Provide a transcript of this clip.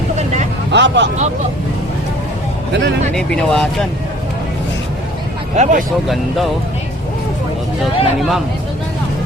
Apa. Opo. Ganun, ini binawasan. Ano, boss? Oh, ganda oh. Suot na ni ma'am.